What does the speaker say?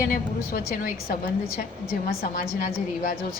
અને પુરુષ વચ્ચેનો એક સંબંધ છે, જેમાં સમાજના જે રિવાજો છે.